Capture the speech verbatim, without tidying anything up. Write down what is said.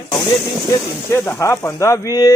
पावणे तीनशे, तीनशे दहा, पंधरा, वीस.